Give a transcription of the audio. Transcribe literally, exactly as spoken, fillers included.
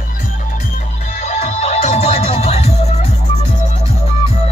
(no speech)